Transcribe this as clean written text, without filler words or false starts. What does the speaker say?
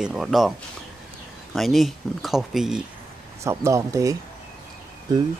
រាល់ដងថ្ងៃនេះមិនខុសពីសពដងទេគឺ។